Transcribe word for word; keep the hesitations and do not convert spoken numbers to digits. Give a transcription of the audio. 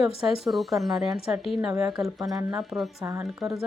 व्यवसाय सुरू करणाऱ्यांसाठी नव्या कल्पनांना प्रोत्साहन कर्ज.